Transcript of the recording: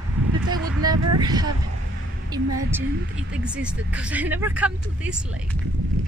But I would never have imagined it existed because I never come to this lake.